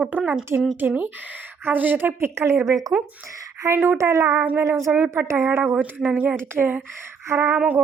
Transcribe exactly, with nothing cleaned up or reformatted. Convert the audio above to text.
ಕೊಟ್ಟರು ನಾನು ತಿಂತೀನಿ. ಅದ್ರ ಜೊತೆಗೆ ಪಿಕ್ಕಲ್ ಇರಬೇಕು. ಆ್ಯಂಡ್ ಊಟ ಎಲ್ಲ ಆದಮೇಲೆ ಒಂದು ಸ್ವಲ್ಪ ಟಯರ್ಡಾಗೋಯ್ತು ನನಗೆ, ಅದಕ್ಕೆ ಆರಾಮಾಗಿ.